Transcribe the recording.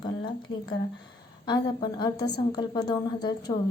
आयकॉनला क्लिक करा. आज आपण अर्थसंकल्प 2024.